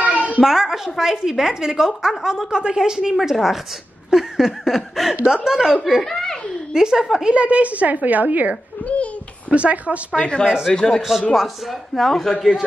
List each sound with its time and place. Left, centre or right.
0.4 s a woman's voice: centre
5.2 s a woman's voice: centre
6.0 s a sound: centre
6.7 s a woman's voice: centre
7.3 s a woman's voice: right
8.8 s babbling: left
9.5 s speech: right
10.1 s speech: left
10.4 s a woman's voice: centre
10.7 s a man's voice: centre
11.0 s a woman's voice: centre